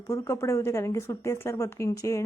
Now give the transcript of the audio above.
भरपूर कपडे होते, कारण की सुट्टी असल्यावर वर्किंगचे.